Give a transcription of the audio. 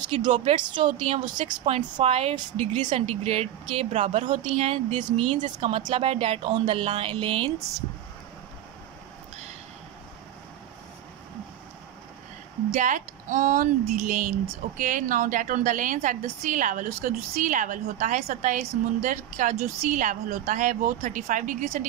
उसकी ड्रॉपलेट्स जो होती हैं वो 6.5 डिग्री सेंटीग्रेड के बराबर होती हैं। This means, इसका मतलब है that on the lands, okay, now that on the lands at the sea level, उसका जो सी लेवल होता है, सतह समुंदर का जो सी लेवल होता है वो 35 डिग्री।